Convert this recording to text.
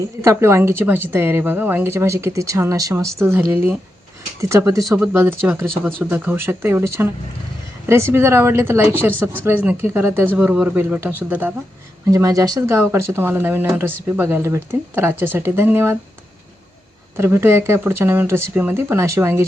इथं आपली वांग्याची भाजी तयार आहे. बघा, वांग्याची भाजी किती छान अशी मस्त झालेली आहे. ती चपातीसोबत, बाजरीच्या भाकरीसोबत सुद्धा खाऊ शकता, एवढी छान रेसिपी. जर आवडली तर like, share, subscribe नक्की करा. त्याचबरोबर बेल बटनसुद्धा दाबा, म्हणजे माझ्या अशाच गावाकडच्या तुम्हाला नवीन नवीन रेसिपी बघायला भेटतील. तर आजच्यासाठी धन्यवाद. तर भेटूया एका पुढच्या नवीन रेसिपीमध्ये. पण अशी वांग्याची.